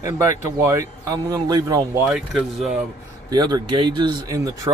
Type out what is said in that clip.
And back to white. I'm going to leave it on white because the other gauges in the truck.